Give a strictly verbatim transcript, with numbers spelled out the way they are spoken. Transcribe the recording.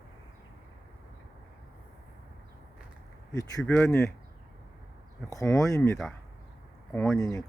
이 주변이 공원입니다. 공원이니까.